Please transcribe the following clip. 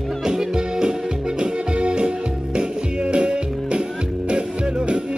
Quieren que se los